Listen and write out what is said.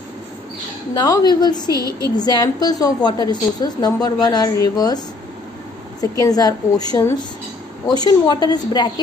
Now we will see examples of water resources. Number 1 are rivers. Second are oceans. Ocean water is brackish.